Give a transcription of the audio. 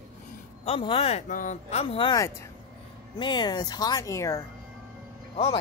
I'm hot, Mom. I'm hot. Man, it's hot here. Oh my.